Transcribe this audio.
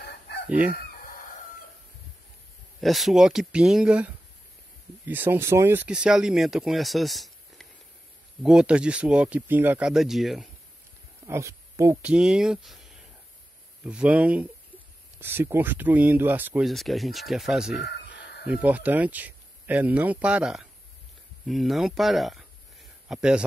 E é suor que pinga e são sonhos que se alimentam com essas gotas de suor que pinga a cada dia. Aos pouquinhos vão se construindo as coisas que a gente quer fazer. O importante é não parar. Não parar. Apesar